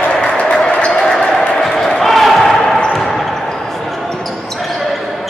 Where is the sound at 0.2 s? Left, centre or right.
Left.